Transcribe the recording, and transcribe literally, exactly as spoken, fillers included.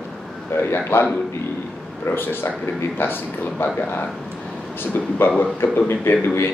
eh, yang lalu di proses akreditasi kelembagaan, sebut bahwa kepemimpinan di U I N.